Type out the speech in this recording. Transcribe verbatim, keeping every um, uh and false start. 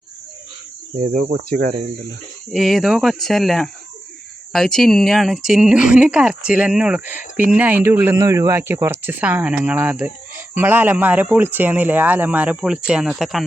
ഏതോ കൊച്ചു കരയുണ്ടല്ലോ. ഏതോ കൊച്ചല്ല, അത് ചിന്നാണ്. ചിന്നുവിന് കരച്ചിൽ തന്നെ ഉള്ളു. പിന്നെ അതിന്റെ ഉള്ളിൽ നിന്ന് ഒഴിവാക്കിയ കുറച്ച് സാധനങ്ങളാണ് അത്. നമ്മൾ അലമാര പൊളിച്ചേന്നില്ലേ, ആ അലമാര പൊളിച്ചേന്നത്തെ കണ്ട.